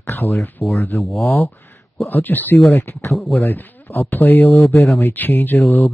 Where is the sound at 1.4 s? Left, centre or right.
Left.